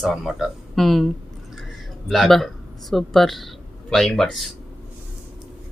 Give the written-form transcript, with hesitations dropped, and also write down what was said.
అనమాట. Black. Super. Flying birds.